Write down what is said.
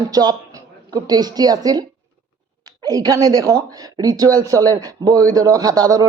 Chop খুব tasty আছিল। এইখানে দেখো রিচুয়াল চলের, বই ধরো, খাতা ধরো।